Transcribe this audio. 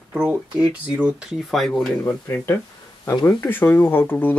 Pro 8035 all-in-one printer. I'm going to show you how to do